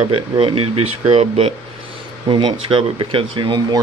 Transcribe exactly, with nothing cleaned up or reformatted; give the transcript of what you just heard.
It really needs to be scrubbed, but we won't scrub it because, you know, more.